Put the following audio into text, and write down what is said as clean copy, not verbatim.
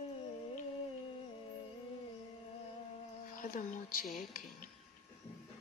Furthermore checking.